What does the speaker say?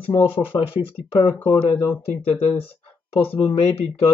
Small for 550 paracord. I don't think that that is possible. Maybe.